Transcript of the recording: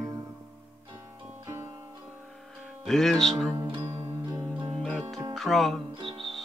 There's room at the cross.